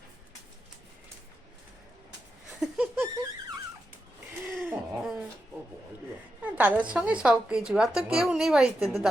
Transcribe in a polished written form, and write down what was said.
দাদার সঙ্গে সব কিছু, আর তো কেউ নেই বাড়িতে।